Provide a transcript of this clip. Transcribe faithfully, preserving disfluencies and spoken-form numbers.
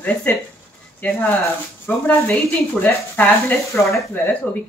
Receipt. ஏன்னா ரொம்ப நாள் வெயிட்டிங் கூட, ஃபேபுலஸ் ப்ராடக்ட் வேற. So we.